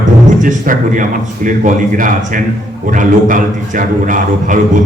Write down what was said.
বহু চেষ্টা করি, আমার স্কুলের কলিগরা আছেন, ওরা লোকাল টিচার, ওরা আরো ভালো।